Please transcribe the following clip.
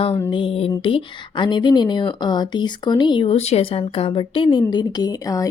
ఉంది ఏంటి అనేది నేను తీసుకొని యూజ్ చేశాను కాబట్టి నేను దీనికి.